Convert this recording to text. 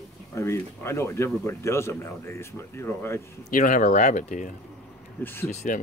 I mean, I know everybody does them nowadays, but you know, You don't have a rabbit, do you? You see that?